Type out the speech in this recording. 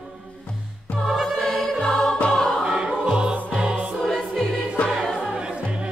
Ad te clamamus, exules filii Evae.